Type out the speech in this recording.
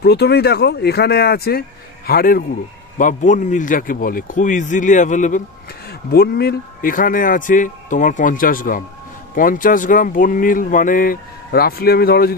প্রথমেই দেখো এখানে আছে হাড়ের গুঁড়ো বা বোন মিল যাকে বলে, খুব ইজিলি অ্যাভেলেবেল। বোন মিল এখানে আছে তোমার 50 গ্রাম। 50 গ্রাম বোন মিল মানে রাফলি আমি ধরো যদি